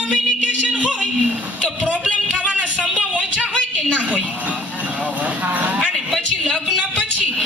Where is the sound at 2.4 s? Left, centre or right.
Right.